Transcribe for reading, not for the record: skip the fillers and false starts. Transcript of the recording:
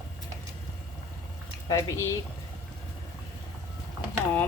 ใส่ไปอีก หอม